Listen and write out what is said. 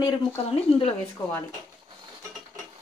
పన్నీర్ ముక్కలని ఇందులో వేసుకోవాలి.